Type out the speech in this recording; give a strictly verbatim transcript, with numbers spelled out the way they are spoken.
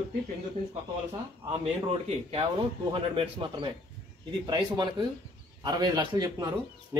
పెందుర్తి నుంచి కొత్త వలస ఆ మెయిన్ రోడ్కి కేవలం two hundred metres మాత్రమే. ఇది ప్రైస్ మనకు అరవై ఐదు లక్షలు చెప్తున్నారు.